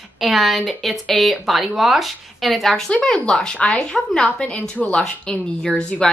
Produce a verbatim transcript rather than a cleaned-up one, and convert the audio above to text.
And it's a body wash, and it's actually by Lush. I have not been into a Lush in years, you guys.